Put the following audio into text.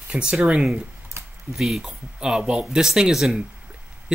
Considering the, well, this thing is in.